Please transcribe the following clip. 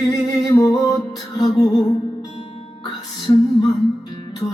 못하고 가슴만.